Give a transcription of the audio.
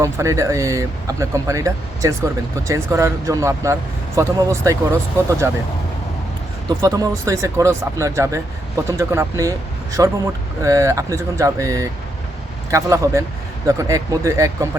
কোম্পানিটা আপনার কোম্পানিটা চেঞ্জ করবেন। তো চেঞ্জ করার জন্য আপনার প্রথম অবস্থায় খরচ কত যাবে? তো প্রথম অবস্থায় হচ্ছে খরচ আপনার যাবে, প্রথম যখন আপনি সর্বমোট আপনি যখন কাফালা হবেন, তখন এক মধ্যে এক কোম্পানি।